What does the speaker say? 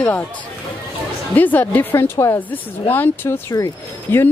That these are different wires. This is 1, 2, 3. You